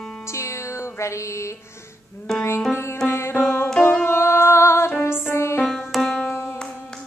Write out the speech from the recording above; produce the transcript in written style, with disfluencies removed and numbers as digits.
Two, ready. Bring me little water, sailing.